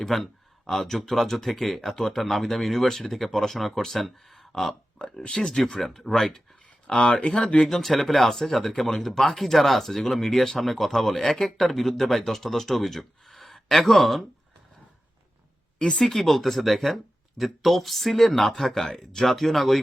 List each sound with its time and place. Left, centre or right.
0.1 s speech: centre
4.9 s speech: left
5.7 s speech: centre
6.8 s speech: left
7.7 s speech: centre
15.8 s speech: left
16.0 s speech: centre